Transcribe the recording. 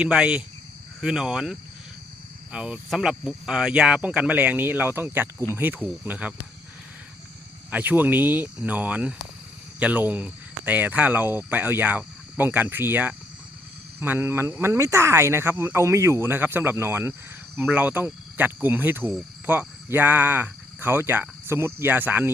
กินใบคือหนอน เอาสำหรับ ยาป้องกันแมลงนี้เราต้องจัดกลุ่มให้ถูกนะครับ ช่วงนี้หนอน จะลง แต่ถ้าเราไปเอายาป้องกันเพลี้ย มันไม่ตายนะครับ มันเอาไม่อยู่นะครับสำหรับหนอนเราต้องจัดกลุ่มให้ถูก เพราะยาเขาจะสมมติยาสารนี้